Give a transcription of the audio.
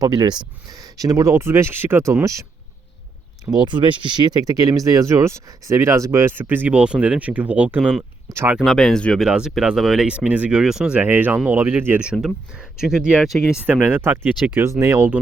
Yapabiliriz. Şimdi burada 35 kişi katılmış. Bu 35 kişiyi tek tek elimizde yazıyoruz. Size birazcık böyle sürpriz gibi olsun dedim. Çünkü Volkan'ın çarkına benziyor birazcık. Biraz da böyle isminizi görüyorsunuz ya, heyecanlı olabilir diye düşündüm. Çünkü diğer çekiliş sistemlerinde tak diye çekiyoruz. Ne olduğunu